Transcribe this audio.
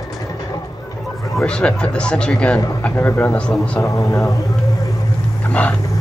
Where should I put the sentry gun? I've never been on this level, so I don't really know. Come on.